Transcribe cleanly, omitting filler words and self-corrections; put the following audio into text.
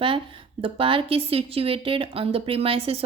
The park is situated on the premises.